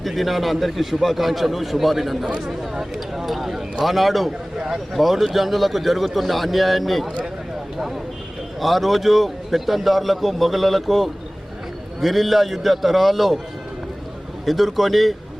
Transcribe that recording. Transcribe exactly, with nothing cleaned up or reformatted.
దినాన అందరికీ శుభాకాంక్షలు, శుభాభినందనలు. ఆనాడు బహుజనులకు జరుగుతున్న అన్యాయాన్ని ఆ రోజు పెత్తందారులకు, మొఘలులకు గెరిల్లా యుద్ధ తరహాలో ఎదుర్కొని.